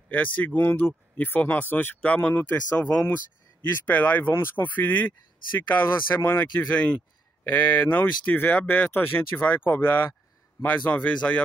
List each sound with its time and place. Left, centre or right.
0.1 s speech: left
0.7 s speech: left
4.3 s speech: left
4.6 s speech: left
7.4 s speech: left